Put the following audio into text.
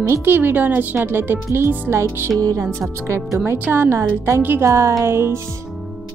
మీకు ఈ video నచ్చినట్లయితే please like, share and subscribe to my channel. Thank you guys.